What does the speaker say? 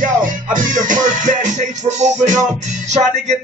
Yo, I be the first bad taste for moving on. Try to get.